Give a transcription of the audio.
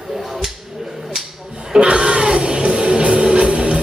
(no speech)